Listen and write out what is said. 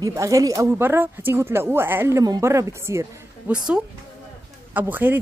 بيبقى غالي قوي بره، هتيجوا تلاقوه أقل من بره بكتير. بصوا أبو خالد.